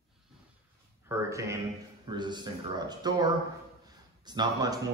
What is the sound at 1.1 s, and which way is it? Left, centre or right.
Speech, centre.